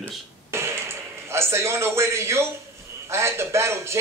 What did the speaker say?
I say on the way to you, I had to battle J.